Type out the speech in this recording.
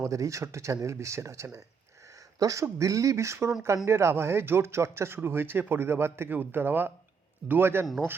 আমাদের এই ছোট্ট চ্যানেল বিশ্বের রচনায়। দর্শক, দিল্লি বিস্ফোরণ কাণ্ডের আবহে জোর চর্চা শুরু হয়েছে ফরিদাবাদ থেকে উদ্ধার হওয়া 2900।